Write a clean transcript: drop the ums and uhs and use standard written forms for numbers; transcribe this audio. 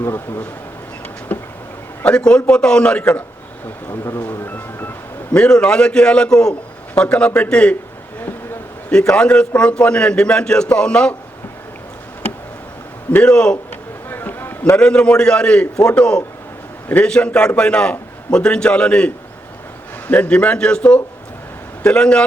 అది కోల్పోతూ ఉన్నారు ఇక్కడ. మీరు రాజకీయాలకు పక్కన పెట్టి ఈ కాంగ్రెస్ ప్రభుత్వాన్ని నేను డిమాండ్ చేస్తూ ఉన్నా, మీరు నరేంద్ర మోడీ గారి photo ration card పైన ముద్రించాలని నేను డిమాండ్ చేస్తూ, తెలంగాణ.